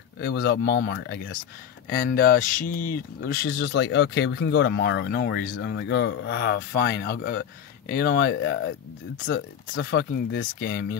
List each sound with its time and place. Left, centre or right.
0.2 s speech: left